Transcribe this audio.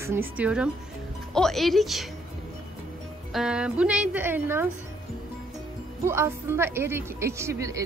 İstiyorum. O erik, bu neydi Elnaz? Bu aslında erik, ekşi bir erik.